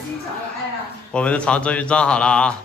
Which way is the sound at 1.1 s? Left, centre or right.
Centre.